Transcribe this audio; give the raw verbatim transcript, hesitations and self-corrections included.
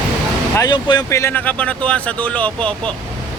Ayun po yung pila ng Cabanatuan sa dulo. Opo, opo.